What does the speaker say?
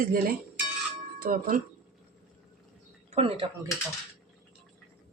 शिजलेले तो आपण फोडणी टाकून घेत आहोत.